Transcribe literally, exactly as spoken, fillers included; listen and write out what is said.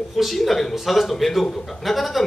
欲しいんだけども探すと面倒とか、なかなか。